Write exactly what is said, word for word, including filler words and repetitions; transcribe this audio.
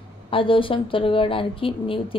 ఆ దోషం తొలగడానికి నీవు.